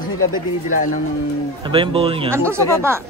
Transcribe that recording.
Nila ba dinidilaan ng... Ano ba yung bowl niya? Andun sa baba.